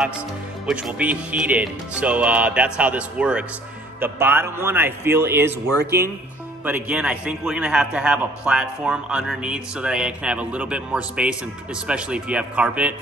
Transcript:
Which will be heated. So that's how this works. The bottom one I feel is working, but again, I think we're gonna have to have a platform underneath so that I can have a little bit more space, and especially if you have carpet.